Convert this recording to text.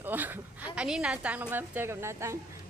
อันนี้นาจังเรามาเจอกับนาจัง